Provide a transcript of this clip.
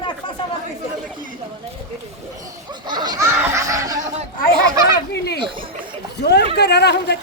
জোর করে রাখুন।